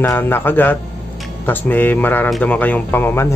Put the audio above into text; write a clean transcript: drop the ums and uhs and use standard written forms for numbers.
Na nakagat, tapos may mararamdaman kayong pamamanhid.